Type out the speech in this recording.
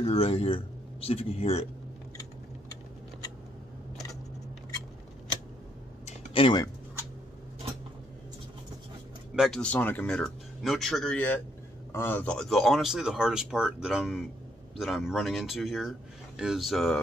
Right here. See if you can hear it. Anyway, back to the sonic emitter. No trigger yet. Honestly, the hardest part that I'm running into here is